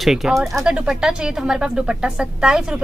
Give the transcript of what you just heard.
ठीक है। और अगर दुपट्टा चाहिए तो हमारे पास दुपट्टा 27 रुपए।